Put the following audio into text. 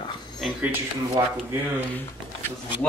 And Creatures from the Black Lagoon was